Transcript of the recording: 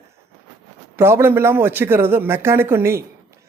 Problem இல்லாமல் வச்சுக்கிறது மெக்கானிக்கும் நீ.